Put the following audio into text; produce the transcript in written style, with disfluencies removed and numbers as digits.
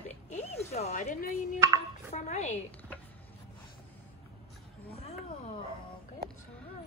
Angel. I didn't know you knew left from right. Wow, good job.